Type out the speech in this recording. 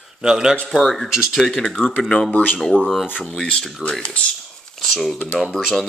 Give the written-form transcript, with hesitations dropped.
Now the next part, you're just taking a group of numbers and ordering them from least to greatest. So the numbers on